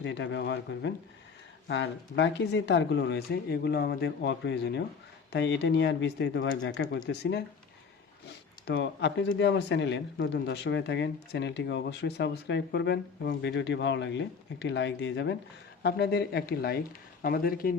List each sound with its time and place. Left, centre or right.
0.0 s speech: left
8.6 s speech: left